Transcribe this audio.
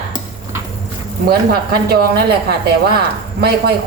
เหมือนผักคันจองนั่นแหละค่ะ แต่ว่าไม่ค่อย